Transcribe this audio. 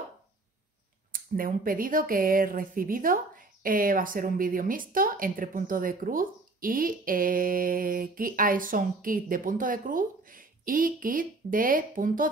De un pedido que he recibido. Va a ser un vídeo mixto entre punto de cruz y son kit de punto de cruz y kit de punto.